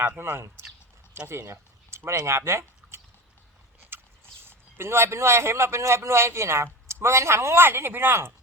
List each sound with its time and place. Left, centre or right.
0.2 s speech: right
1.3 s a sound: right
2.0 s speech: right
4.4 s a man's voice: right